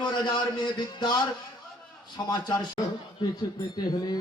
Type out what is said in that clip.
রাজার মেয়ে বিদ্যার সমাচার। কিছু পেতে হলে।